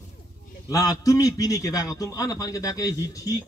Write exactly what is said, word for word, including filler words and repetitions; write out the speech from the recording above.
La tumi pini ke bang atum an phan ke da ke hithi.